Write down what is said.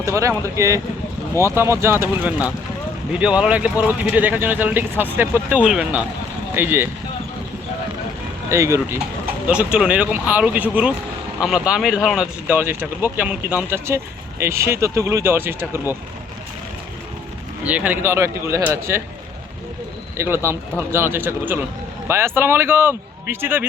হতে পারে, আমাদেরকে মতামত জানাতে ভুলবেন না। ভিডিও ভালো লাগলে পরবর্তী ভিডিও দেখার জন্য চ্যানেলটিকে সাবস্ক্রাইব করতেও ভুলবেন না। এই যে এই গরুটি, দর্শক চলুন এরকম আরও কিছু গরু আমরা দামের ধারণা দেওয়ার চেষ্টা করব, কেমন কি দাম চাচ্ছে এই সেই তথ্যগুলোই দেওয়ার চেষ্টা করব। যে এখানে কিন্তু আরও একটি গরু দেখা যাচ্ছে, এগুলো দাম জানার চেষ্টা করবো। চলুন ভাই, আসসালামু আলাইকুম। বৃষ্টিতে।